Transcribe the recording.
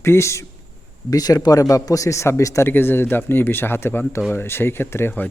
20-এর পরে বা 25-26 তারিখে যদি আপনি এই ভিসা হাতে পান, তো সেই ক্ষেত্রে হয়তো।